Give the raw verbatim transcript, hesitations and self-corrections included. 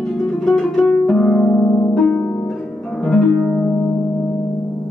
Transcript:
(no speech)